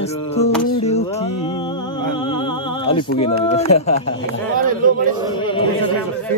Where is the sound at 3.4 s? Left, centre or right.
Centre.